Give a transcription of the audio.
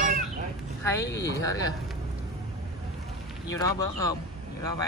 Thấy cái gì hết kìa. Nhiêu đó bớt không? Nhiêu đó.